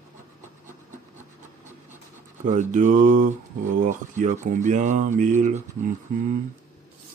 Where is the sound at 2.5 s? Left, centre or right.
Right.